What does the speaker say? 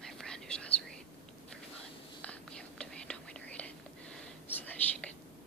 My friend who does read for fun came up to me and told me to read it so that she could.